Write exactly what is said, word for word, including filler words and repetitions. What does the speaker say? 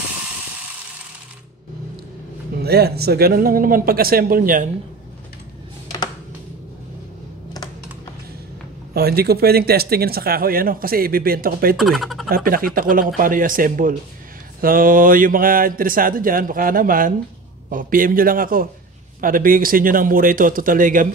Ayan, so ganun lang naman pag-assemble niyan. Oh, hindi ko pwedeng testingin sa kahoy, ano, kasi ibibenta ko pa ito eh. Ah, pinakita ko lang kung paano i-assemble. So, yung mga interesado dyan, baka naman, oh, P M nyo lang ako para bigay ko sa inyo ng mura ito. Total,